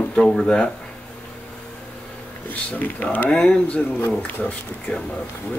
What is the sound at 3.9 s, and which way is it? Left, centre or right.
Speech, left.